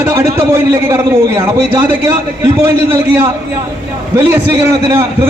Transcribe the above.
അടുത്ത പോയിന്റിലേക്ക് കടന്നു പോവുകയാണ്. അപ്പോൾ ഈ ജാഥയ്ക്ക് ഈ പോയിന്റിൽ നൽകിയ വലിയ സ്വീകരണത്തിന്.